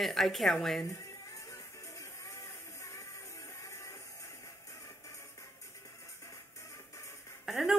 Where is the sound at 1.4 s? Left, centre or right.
Left.